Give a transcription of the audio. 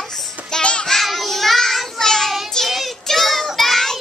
The animals went to buy.